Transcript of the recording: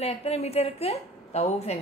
எத்தனை மீட்டர் இருக்கு? 1000.